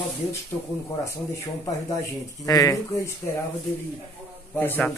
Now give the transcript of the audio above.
Deus tocou no coração desse homem para ajudar a gente, que nunca esperava dele fazer.